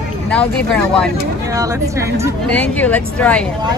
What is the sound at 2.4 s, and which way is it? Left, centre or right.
Speech, centre.